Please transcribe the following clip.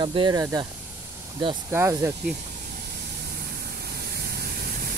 Na beira das casas aqui.